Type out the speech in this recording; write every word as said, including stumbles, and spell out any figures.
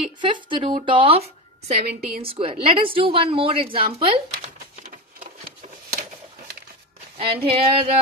Fifth root of seventeen square. Let us do one more example. And here